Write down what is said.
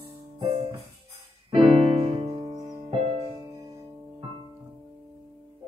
(no speech)